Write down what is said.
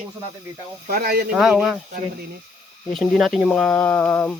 Puso natin dito. Para yan Ah, oo nga. Sige. Para malinis. Yes, hindi natin yung mga.